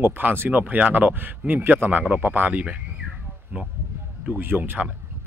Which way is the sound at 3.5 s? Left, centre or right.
Right.